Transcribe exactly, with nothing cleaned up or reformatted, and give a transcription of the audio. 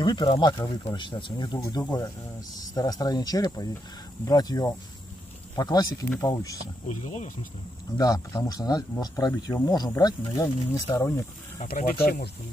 Випера, а макровипера считается. У них друг, другое строение черепа, и брать ее по классике не получится. У изголовья, в смысле? Да, потому что она может пробить. Ее можно брать, но я не сторонник. А пробить чем может?